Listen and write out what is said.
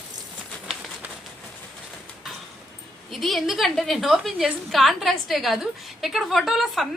ఇది ఎందుకంటే నేను ఓపెన్ చేసిన కాంట్రాస్టే కాదు, ఇక్కడ ఫోటోలో సన్న.